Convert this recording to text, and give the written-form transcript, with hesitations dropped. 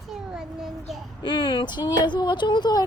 왔는데. 진이야, 소가 청소할.